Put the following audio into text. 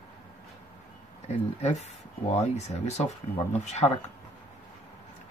ال F Y يساوي 0، برضه مفيش حركة.